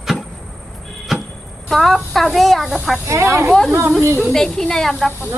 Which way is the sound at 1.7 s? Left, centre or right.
Centre.